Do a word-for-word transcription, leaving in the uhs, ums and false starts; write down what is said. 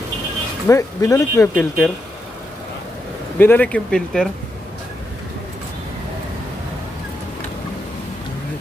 May, binalik mo yung filter? Binalik yung filter?